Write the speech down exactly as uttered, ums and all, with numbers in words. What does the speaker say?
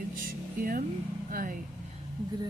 H M I.